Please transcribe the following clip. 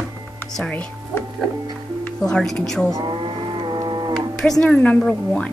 Sorry. A little hard to control. Prisoner number 1.